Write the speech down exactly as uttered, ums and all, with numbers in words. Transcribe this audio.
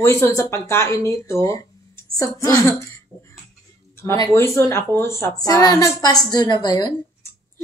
Poison sa pagkain nito. So, Ma-poison ako sa Sir, pa. Nag-pass doon na ba yun?